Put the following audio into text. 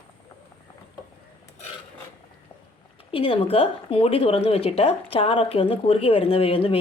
ഇനി നമുക്ക് മൂടി തുറന്ന് വെച്ചിട്ട് ചാറൊക്കെ ഒന്ന് കുറുകി വരുന്നവരെ ഒന്ന്.